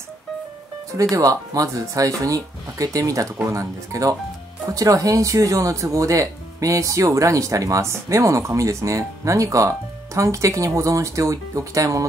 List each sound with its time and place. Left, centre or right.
1.1 s speech: right